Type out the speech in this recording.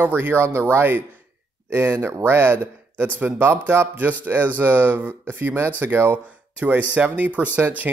Over here on the right in red, that's been bumped up just as of a few minutes ago to a 70% chance.